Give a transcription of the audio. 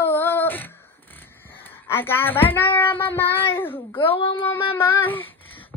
I got burner on my mind, girl, I'm on my mind.